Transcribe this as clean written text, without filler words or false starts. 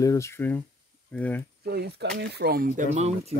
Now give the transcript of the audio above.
Little stream. Yeah. So it's coming from the mountain.